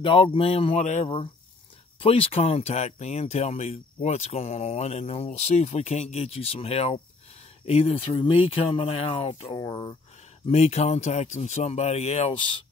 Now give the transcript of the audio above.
Dogman, whatever, please contact me and tell me what's going on, and then we'll see if we can't get you some help, either through me coming out or me contacting somebody else.